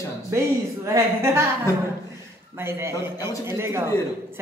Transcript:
Bem isso, é. Mas é, Então, é um tipo de legal. Trilheiro.